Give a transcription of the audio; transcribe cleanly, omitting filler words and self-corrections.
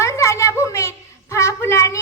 झाल्या भूमीत फळाफुलांनी.